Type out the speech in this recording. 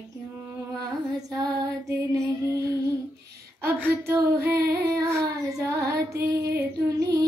क्यों आज़ाद नहीं, अब तो है आज़ाद ये दुनिया।